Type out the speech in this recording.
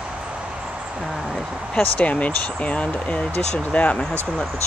pest damage, and in addition to that, my husband let the